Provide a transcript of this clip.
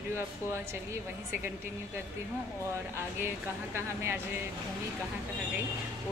Video आपको चलिए वहीं से कंटिन्यू करती हूँ और आगे कहाँ कहाँ मैं आज घूमी, कहाँ कहाँ गई।